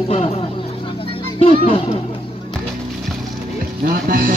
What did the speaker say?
2 points.